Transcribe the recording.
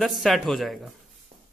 Set हो जाएगा।